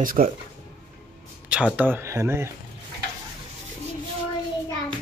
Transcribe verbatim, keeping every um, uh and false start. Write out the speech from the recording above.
इसका छाता है ना ये।